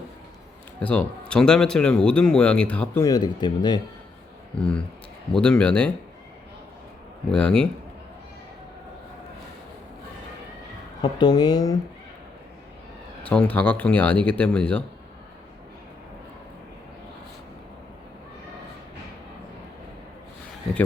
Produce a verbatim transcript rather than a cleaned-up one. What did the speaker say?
그래서 정다면체려면 모든 모양이 다 합동이어야 되기 때문에 음, 모든 면의 모양이 합동인 정다각형이 아니기 때문이죠. 이렇게.